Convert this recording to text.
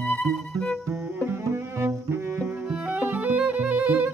(no speech)